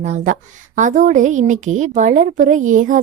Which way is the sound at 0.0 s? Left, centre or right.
Right.